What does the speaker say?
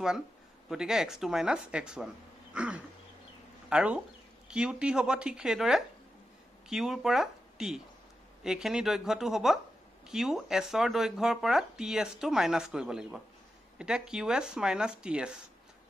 One, গতিকে x two minus x one। আৰু Q T হ'ব ঠিক সেইদৰে, কিউৰ পৰা টি এইখিনি দৈৰ্ঘ্যটো হ'ব কিউ এছৰ দৈৰ্ঘ্যৰ পৰা টি এছটো মাইনাছ কৰিব লাগিব। এতিয়া QS minus TS।